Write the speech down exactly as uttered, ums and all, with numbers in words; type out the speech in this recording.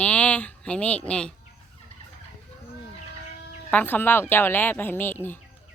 แหน่ให้เมฆแน่ ปันคำเว้าเจ้าแล้วไปให้เมฆแน่.